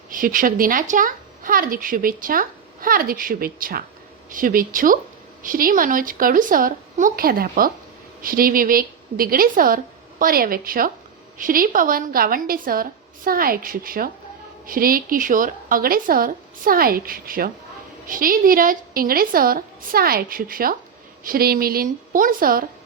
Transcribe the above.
शिक्षक दिनाच्या हार्दिक शुभेच्छा, हार्दिक शुभेच्छा. शुभेच्छुक श्री मनोज कडू सर, मुख्याध्यापक, श्री विवेक दिगडे सर, पर्यवेक्षक, श्री पवन गावंडे सर, सहाय्यक शिक्षक, श्री किशोर अगडे सर, सहाय्यक शिक्षक, श्री धीरज इंगडे सर, सहाय्यक शिक्षक, श्री मिलिंद पुण सर.